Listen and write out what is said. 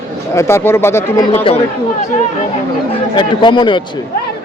তারপরে বাজার তুলনামূলক কেমন? একটু হচ্ছে কম মনে হচ্ছে। একটু কম মনে হচ্ছে।